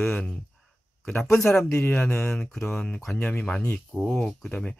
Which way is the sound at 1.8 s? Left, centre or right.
Left.